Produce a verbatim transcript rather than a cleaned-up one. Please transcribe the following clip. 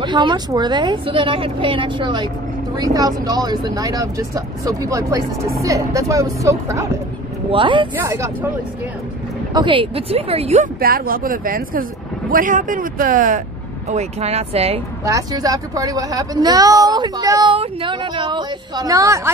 How much were they? So then I had to pay an extra like three thousand dollars the night of just to, so people had places to sit. That's why it was so crowded. What? Yeah, I got totally scammed. Okay, but to be fair, you have bad luck with events because what happened with the... Oh wait, can I not say? Last year's after party, what happened? No, no, no, no, no. Not,